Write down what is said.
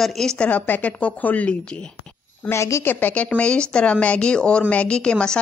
इस तरह पैकेट को खोल लीजिए। मैगी के पैकेट में इस तरह मैगी और मैगी के मसाले।